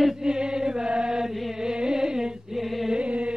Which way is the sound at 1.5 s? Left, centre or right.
Centre.